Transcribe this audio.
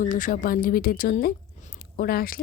অন্য সব বান্ধবীদের জন্যে। ওরা আসলে।